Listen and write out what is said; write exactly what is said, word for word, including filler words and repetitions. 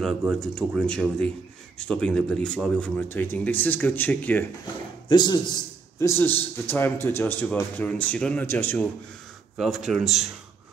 I've got the torque wrench over there, stopping the bloody flywheel from rotating. Let's just go check here. This is this is the time to adjust your valve clearance. You don't adjust your valve clearance.